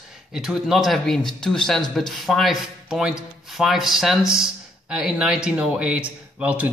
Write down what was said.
It would not have been 2 cents, but 5.5 cents in 1908. Well,